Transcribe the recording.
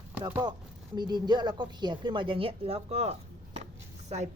เราก็มีดินเยอะแล้วก็เขี่ยขึ้นมาอย่างเงี้ยแล้วก็ ใส่